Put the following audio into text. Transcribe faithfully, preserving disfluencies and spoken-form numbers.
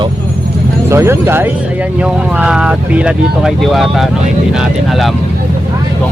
So yun guys, ayan yung ah, pila dito kay Diwata, no? Hindi natin alam.